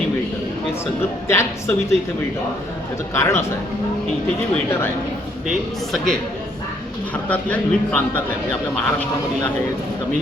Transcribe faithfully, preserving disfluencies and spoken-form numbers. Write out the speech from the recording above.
मिळतं, ते सगळं त्याच चवीचं इथे मिळतं. त्याचं कारण असं आहे की इथे जे वेटर आहे ते सगळे भारतातल्या विविध प्रांतातले, म्हणजे आपल्या महाराष्ट्रामधील आहेत, तमिळ.